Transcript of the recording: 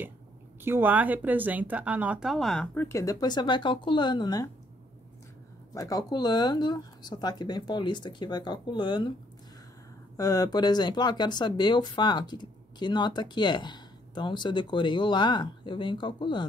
Que o A representa a nota Lá. Porque depois você vai calculando, né? Vai calculando, sotaque bem paulista aqui, vai calculando. Por exemplo, eu quero saber o Fá, que nota que é. Então, se eu decorei o Lá, eu venho calculando.